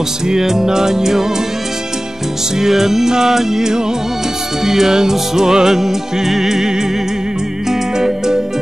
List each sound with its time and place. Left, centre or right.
0.3 s music: centre
2.6 s music: centre